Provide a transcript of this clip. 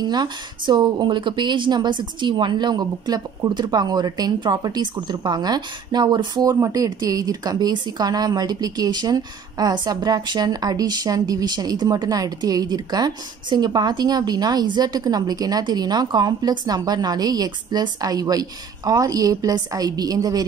So உங்களுக்கு page number 61ல் உங்கள் புக்கில் கொடுத்துருப்பாங்க, ஒரு 10 ப்ராப்பர்ட்டிஸ் கொடுத்துருப்பாங்க. நான் ஒரு 4 மட்டும் எடுத்து எழுதியிருக்கேன். பேசிக்கான multiplication, subtraction, addition, division இது மட்டும் நான் எடுத்து எழுதியிருக்கேன். ஸோ இங்கே பார்த்தீங்க அப்படின்னா இசட்டுக்கு நம்மளுக்கு என்ன தெரியும்னா complex நம்பர்னாலே x plus iy or a plus ib, எந்த.